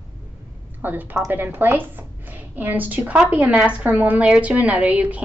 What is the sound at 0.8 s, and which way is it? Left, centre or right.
A woman's voice, right.